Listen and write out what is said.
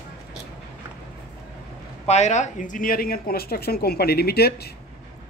Payra engineering and construction company limited.